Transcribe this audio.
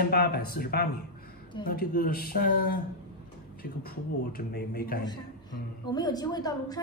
1848米。那这个山，这个瀑布真没概念。嗯。我们有机会到庐山。